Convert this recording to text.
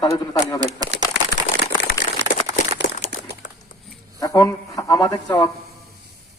তাদের জন্য তালি হবে একটা। এখন আমাদের চাওয়া।